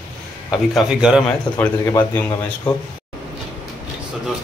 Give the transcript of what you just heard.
अभी काफ़ी गर्म है तो थोड़ी देर के बाद पीऊँगा मैं इसको। तो दोस्तों।